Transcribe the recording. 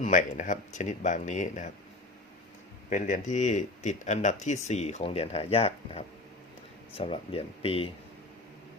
ใหม่นะครับ ชนิดบางนี้นะครับ เป็นเหรียญที่ติดอันดับที่ 4 ของเหรียญหายากนะครับ สำหรับเหรียญปี